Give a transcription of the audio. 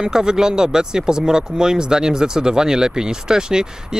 MK wygląda obecnie po zmroku moim zdaniem zdecydowanie lepiej niż wcześniej i